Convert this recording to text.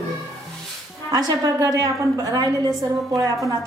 अशा प्रकारे आपण राहिलेले सर्व पोळ्या आपण आता.